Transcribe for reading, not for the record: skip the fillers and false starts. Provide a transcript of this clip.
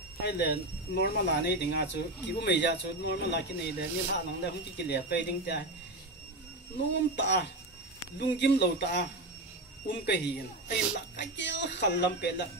Ahile normal a nei dinga chu, ki um ei jeh chu normal a kinei le, nilhah lang le hung kile pai ding tia. Nom tah a, lunggim lou tah a um kahi in. Ahinla kagel khal lam pet le,